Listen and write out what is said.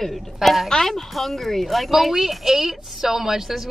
And I'm hungry. Like, but we ate so much this